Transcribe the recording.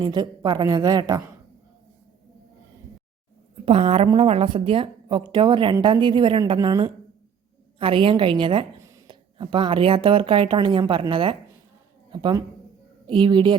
ഇത് പറഞ്ഞത് കേട്ടോ. അപ്പോൾ ആറന്മുള വള്ളസദ്യ ഒക്ടോബർ 2-ാം തീയതി വരെ ഉണ്ടെന്നാണ് അറിയാൻ കഴിഞ്ഞത്. അപ്പോൾ അറിയാത്തവർക്കായിട്ടാണ് ഞാൻ പറഞ്ഞത്. അപ്പം ഈ വീഡിയോ.